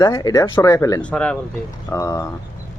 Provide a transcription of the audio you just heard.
এটা সরাই ফেলেন। সরাই বলতে। ও।